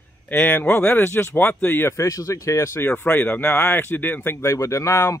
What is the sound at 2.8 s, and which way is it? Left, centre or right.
Speech, left.